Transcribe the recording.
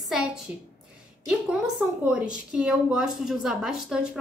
7. E como são cores que eu gosto de usar bastante para